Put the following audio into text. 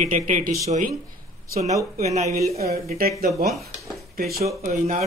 Detected, it is showing. So now when I will detect the bomb, it will show in our.